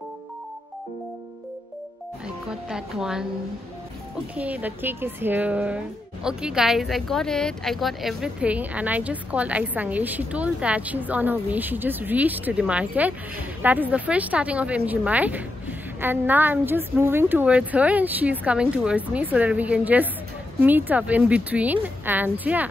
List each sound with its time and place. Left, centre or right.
2.2 s speech: centre
4.4 s speech: centre